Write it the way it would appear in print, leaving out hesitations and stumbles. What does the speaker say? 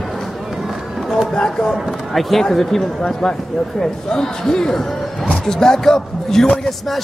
No, back up. I can't because the people pass by. Yo, Chris. I don't care. Just back up. You don't want to get smashed.